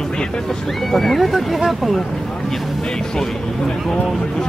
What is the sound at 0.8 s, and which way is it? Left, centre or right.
Speech, centre.